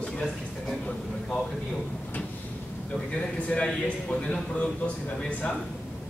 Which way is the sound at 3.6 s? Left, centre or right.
Centre.